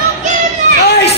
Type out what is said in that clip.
Nice.